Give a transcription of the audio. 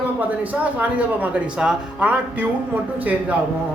பதனிசா சானிதப மகரிசா. ஆனால் டியூன் மட்டும் சேஞ்ச் ஆகும்.